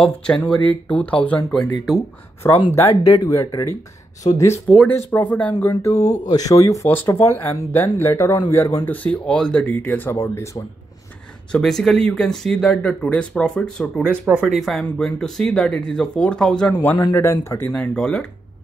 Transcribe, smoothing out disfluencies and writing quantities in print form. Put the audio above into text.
Of January 2022. From that date we are trading. So this 4 days profit I am going to show you first of all, and then later on we are going to see all the details about this one. So basically you can see that the today's profit. So today's profit, if I am going to see that it is a $4,139.